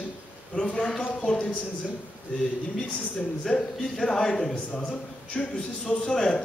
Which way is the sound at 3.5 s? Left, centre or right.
Centre.